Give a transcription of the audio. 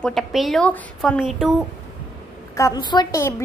Put a pillow for me to comfortably.